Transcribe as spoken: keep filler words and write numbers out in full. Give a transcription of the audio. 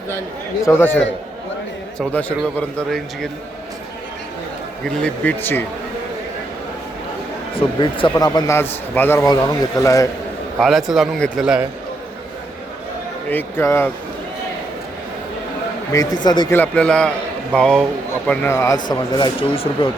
चौदाशे चौदाशे रुपयापर्यंत रेंज गेली गेलेली बीटची. सो बीटचा पण आपण आज बाजारभाव जाणून घेतलेला आहे, आल्याचा जाणून घेतलेला आहे. एक अ, मेथीचा देखील आपल्याला भाव आपण आज समजलेला आहे, चोवीस रुपये होते.